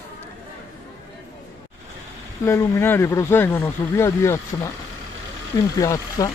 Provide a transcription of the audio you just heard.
Le luminarie proseguono su via Diaz, ma in piazza.